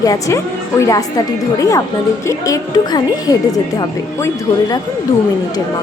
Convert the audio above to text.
গেছে ওই রাস্তাটি ধরেই আপনাদেরকে একটুখানি হেঁটে যেতে হবে, ওই ধরে রাখুন 2 মিনিটের মতো।